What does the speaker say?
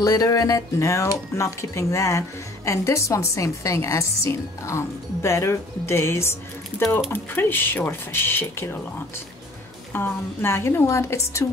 Glitter in it? No, not keeping that. And this one, same thing, has seen better days, though I'm pretty sure if I shake it a lot. Now, you know what? It's too